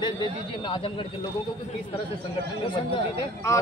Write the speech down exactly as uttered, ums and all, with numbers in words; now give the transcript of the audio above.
दे दीजिए मैं आजमगढ़ के लोगों को कि किस तरह से संगठन में मजबूती दें।